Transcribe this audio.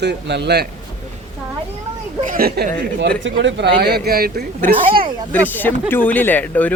നല്ല കുറച്ചും കൂടി പ്രായമൊക്കെ ആയിട്ട്. ദൃശ്യം 2-ലെ ഒരു.